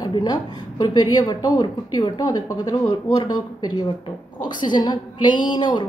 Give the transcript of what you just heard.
அப்படின்னா ஒரு பெரிய வட்டம், ஒரு குட்டி வட்டம், அதுக்கு பக்கத்தில் ஒரு ஓரளவுக்கு பெரிய வட்டம். ஆக்சிஜன்னா ப்ளெயினாக ஒரு